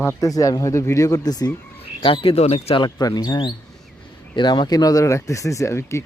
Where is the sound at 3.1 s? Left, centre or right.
Left.